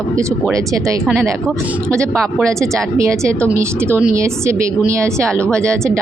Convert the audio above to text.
কিছু করেছে। তো এখানে দেখো যে পাঁপড় আছে, চাটনি আছে, তো মিষ্টি তো নিয়ে এসছে, বেগুনি আছে, আলু ভাজা আছে।